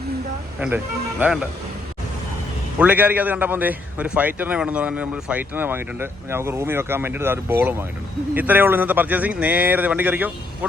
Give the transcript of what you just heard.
വേണ്ടേ? എന്നാ വേണ്ട. പുള്ളിക്കാരിക്ക് അത് കണ്ടപ്പോൾ ദേ ഒരു ഫൈറ്ററിനെ വേണമെന്ന് പറഞ്ഞാൽ നമ്മളൊരു ഫൈറ്ററിനെ വാങ്ങിയിട്ടുണ്ട്. നമുക്ക് റൂമിൽ വെക്കാൻ വേണ്ടിയിട്ട് ഒരു ബോളും വാങ്ങിയിട്ടുണ്ട്. ഇത്രയേ ഉള്ളൂ ഇന്നത്തെ പർച്ചേസിങ്. നേരെ വണ്ടി കയറിക്കോ.